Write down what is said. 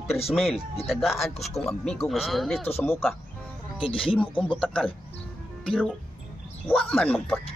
3,000 gitagaan ko sa kong amigo nga si Ernesto sa muka. Kay gihimo kong butakal. Pero wa man.